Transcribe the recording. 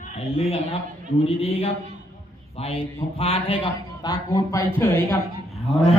ให้เลือกครับอยู่ดีๆครับ ใส่ทพานให้กับตากูลไปเฉยครับ เอาละ